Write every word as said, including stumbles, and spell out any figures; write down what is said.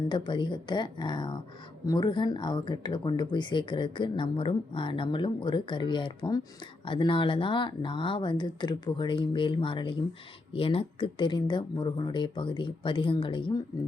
அந்த பதிகத்தை முருகன் அவர்கிட்ட கொண்டு போய் சேர்க்கறதுக்கு நம்மளும் நம்மளும் ஒரு கருவியாக இருப்போம். அதனால தான் நான் வந்து திருப்புகழையும் வேல்மாறலையும் எனக்கு தெரிந்த முருகனுடைய பகுதி பதிகங்களையும்.